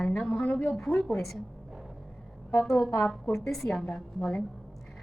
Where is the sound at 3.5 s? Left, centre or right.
Centre.